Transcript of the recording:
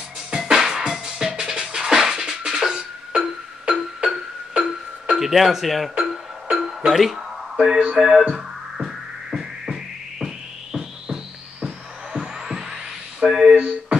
Get down, Sienna. Ready? Face head. Face.